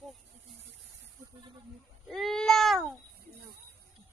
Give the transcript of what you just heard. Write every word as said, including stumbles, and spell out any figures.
No.